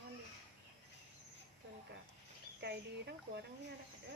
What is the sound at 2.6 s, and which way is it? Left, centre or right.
Speech, right.